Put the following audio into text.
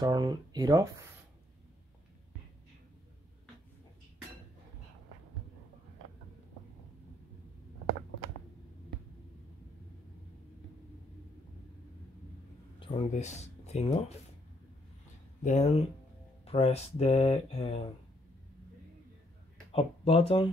Turn it off. Turn this thing off. Then press the up button.